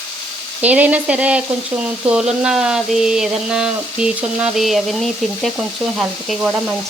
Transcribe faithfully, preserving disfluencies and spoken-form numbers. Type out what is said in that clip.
ఏదైనా సరే కొంచెం తోలున్నది, ఏదన్నా పీచున్నది అవన్నీ తింటే కొంచెం హెల్త్కి కూడా మంచి.